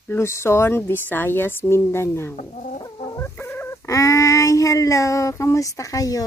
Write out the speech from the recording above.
Luzon, Visayas, Mindanao. Ay, hello. Kamusta kayo?